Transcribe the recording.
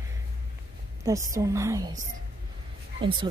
That's so nice. And so